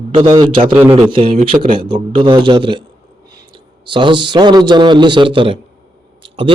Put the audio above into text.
ದೊಡ್ಡದಾದ ಜಾತ್ರೆ ನಡೆಯುತ್ತೆ ವೀಕ್ಷಕರೇ, ದೊಡ್ಡದಾದ ಜಾತ್ರೆ, ಸಹಸ್ರಾರು ಜನ ಅಲ್ಲಿ ಸೇರ್ತಾರೆ. ಅದೇ.